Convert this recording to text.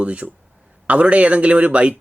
ചോദിച്ചു, അവരുടെ ഏതെങ്കിലും ഒരു ബൈറ്റ്.